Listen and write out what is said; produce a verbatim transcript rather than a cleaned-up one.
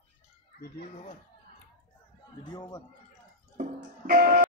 Video over. Video over.